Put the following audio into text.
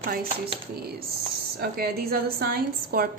Pisces, please. Okay, these are the signs: Scorpio.